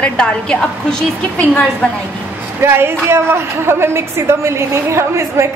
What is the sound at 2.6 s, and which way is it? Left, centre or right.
A woman's voice, right.